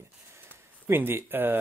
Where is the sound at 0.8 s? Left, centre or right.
Right.